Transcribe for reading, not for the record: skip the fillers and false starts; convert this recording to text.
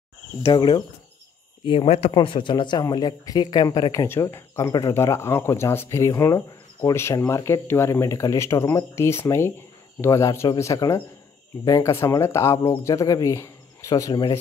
दगड़ियों, ये महत्वपूर्ण सूचना च, हमन एक फ्री कैंप रख्युं छु, कंप्यूटर द्वारा आंखों जांच फ्री होण, cold market Tiwari medical store में 30 मई 2024 कण बैंक का सामने। तो आप लोग जतका भी सोशल मीडिया।